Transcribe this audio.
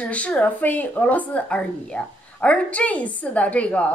只是非俄罗斯而已。而这一次的这个。